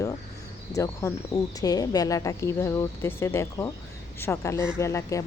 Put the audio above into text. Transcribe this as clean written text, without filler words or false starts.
যখন উঠে বেলাটা কিভাবে উঠতেছে দেখো, সকালের বেলা কেমন।